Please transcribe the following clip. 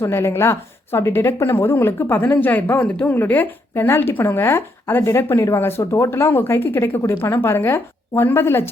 சொன்னேன் இல்லைங்களா? ஸோ அப்படி டிடெக்ட் பண்ணும்போது உங்களுக்கு 15,000 ரூபாய் வந்துட்டு உங்களுடைய பெனால்ட்டி பணங்க, அதை டிடெக்ட் பண்ணிடுவாங்க. ஸோ டோட்டலாக உங்கள் கைக்கு கிடைக்கக்கூடிய பணம் பாருங்கள், 9 லட்சம்.